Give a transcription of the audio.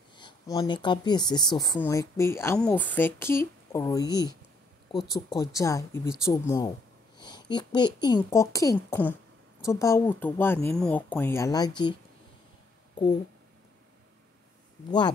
Wọ́n ní kábíyèsí sọ fún wọn pé àwọn ò fẹ́ kí ọ̀rọ̀ yìí kó tún kọjá ibi tó mọ̀ ọ́. Wípé nǹkan kí nǹkan tó bá wù tó wà nínú ọkàn ìyálájé kó wà.